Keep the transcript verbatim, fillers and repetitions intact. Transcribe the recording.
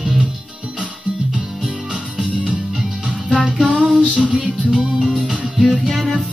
Vacances, j'oublie tout, plus rien à